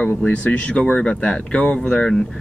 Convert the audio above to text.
Probably, so you should go worry about that. Go over there and